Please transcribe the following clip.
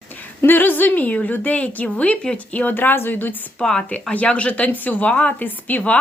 Не розумію людей, які вип'ють і одразу йдуть спати. А як же танцювати, співати?